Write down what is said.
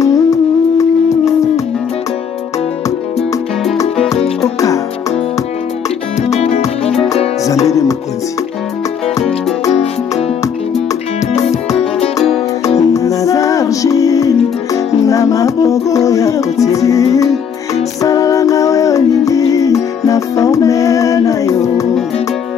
Oka Nzambe nde mokonzi. Naza argile na maboko ya potier, salalanga oyo olingi na forme na yo.